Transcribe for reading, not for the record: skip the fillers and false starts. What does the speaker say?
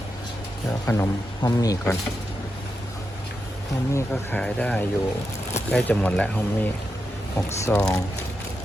เดี๋ยวขนมฮอมมี่ก่อน ฮอมมี่ก็ขายได้อยู่ ใกล้จะหมดแล้วฮอมมี่6 ซอง